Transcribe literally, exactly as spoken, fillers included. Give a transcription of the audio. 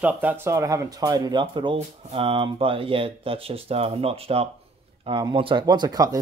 Up that side, I haven't tidied it up at all, um, but yeah, that's just uh, notched up. Um, once I once I cut this.